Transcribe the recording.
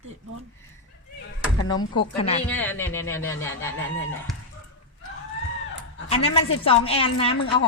ขนมครกขนาด นี่ไงเนี่ยเนี่ยเนี่ยเนี่ยเนี่ยเนี่ยเนี่ยเนี่ย อันนั้นมัน12แอนนะ มึงเอาของ